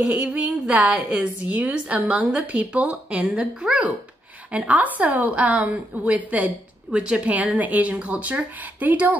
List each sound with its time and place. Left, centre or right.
0.0 s a woman's voice: right